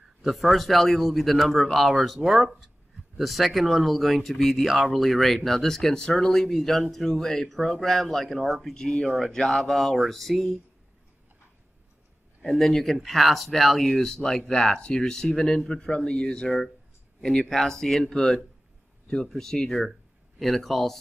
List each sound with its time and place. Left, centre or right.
0.2 s speech: centre
8.7 s speech: centre
12.4 s speech: centre
16.4 s speech: centre